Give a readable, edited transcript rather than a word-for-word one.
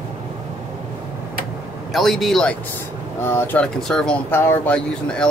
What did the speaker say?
LED lights. Try to conserve on power by using the